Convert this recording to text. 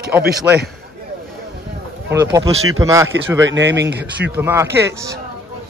Obviously, one of the popular supermarkets without naming supermarkets.